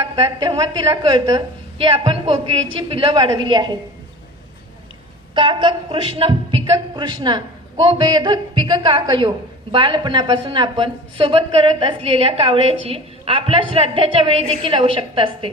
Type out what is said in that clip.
लागतात तेव्हा तिला कळतं की आपण कोकिळेची पिल्लं वाढविली आहेत. काक कृष्ण पिक कृष्णा को बेध पिक काकयो. बालपणापासून आपण सोबत करत असलेल्या कावळ्याची आपला श्राद्धाच्या वेळी देखील आवश्यकता असते.